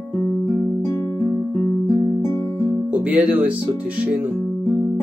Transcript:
Pobijedili su tišinu.